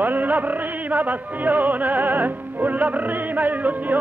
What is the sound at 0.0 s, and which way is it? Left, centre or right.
Music, right.